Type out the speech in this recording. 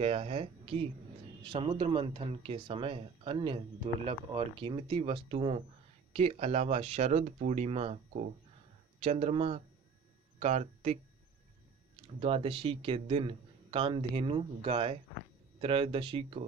गया है कि समुद्र मंथन के समय अन्य दुर्लभ और कीमती वस्तुओं के अलावा शरद पूर्णिमा को चंद्रमा, कार्तिक द्वादशी के दिन कामधेनु गाय, त्रयोदशी को।